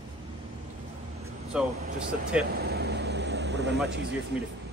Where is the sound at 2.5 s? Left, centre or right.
Right.